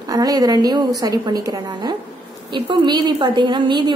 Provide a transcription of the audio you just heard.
அதனால் இது ரெண்டையும் சரி பண்ணிக்கிறேன் நான். இப்போ மீதி பார்த்தீங்கன்னா மீதி